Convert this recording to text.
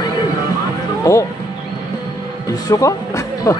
お、一緒か？